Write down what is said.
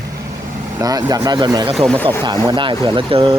นะอยากได้แบบไหนก็โทรมาสอบถามกันได้เผื่อเราเจอ